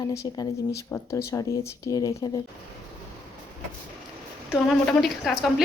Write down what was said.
সেখানে জিনিসপত্র ছড়িয়ে ছিটিয়ে রেখে দেবে। তো আমার মোটামুটি কাজ কমপ্লিট।